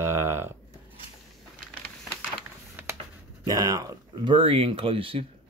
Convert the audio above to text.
Now, very inclusive.